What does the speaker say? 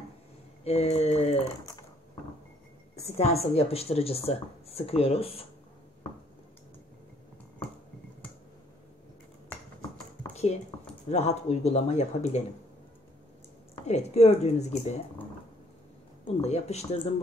Stencil yapıştırıcısı sıkıyoruz. Ki rahat uygulama yapabilelim. Evet, gördüğünüz gibi bunu da yapıştırdım.